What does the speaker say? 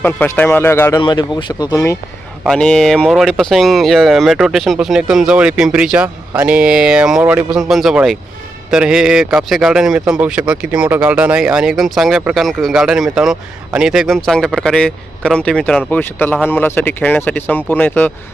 पण first time आलो या गार्डनमध्ये, बघू शकतो तुम्ही. आणि मोरवाडीपासून, मेट्रो स्टेशनपासून एकदम जवळ आहे पिंपरीच्या आणि मोरवाडीपासून पण जवळ आहे. तर हे कापसे गार्डन आहे मित्रांनो, बघू शकता किती मोठं गार्डन आहे आणि एकदम चांगल्या प्रकारे गार्डन आहे मित्रांनो. आणि इथे एकदम चांगल्या प्रकारे करमते मित्रांनो. बघू शकता, लहान मुलासाठी खेळण्यासाठी संपूर्ण इथं.